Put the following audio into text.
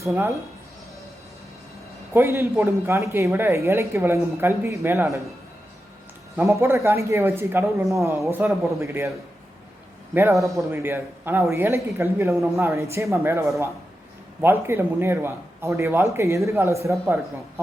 சொன்னால், கோயிலில் போடும் காணிக்கையை விட ஏழைக்கு வழங்கும் கல்வி மேலானது. நம்ம போடுற காணிக்கையை வச்சு கடவுள் ஒன்றும் ஒசார போடுறது கிடையாது, மேலே வர போகிறது கிடையாது. ஆனால் ஒரு ஏழைக்கு கல்வி வழங்கணும்னா அவன் நிச்சயமாக மேலே வருவான், வாழ்க்கையில் முன்னேறுவான், அவனுடைய வாழ்க்கை எதிர்காலம் சிறப்பாக இருக்கும்.